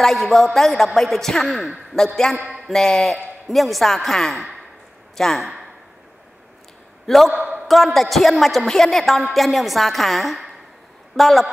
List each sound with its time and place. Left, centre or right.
0.0 s a woman's voice: centre
7.1 s a woman's voice: centre
7.3 s a sound: right
7.6 s a woman's voice: centre